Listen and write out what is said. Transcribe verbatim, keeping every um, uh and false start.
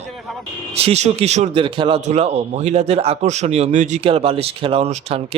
শিশু কিশোরদের খেলাধুলা ও মহিলাদের আকর্ষণীয় মিউজিক্যাল বালিশ খেলা অনুষ্ঠানকে।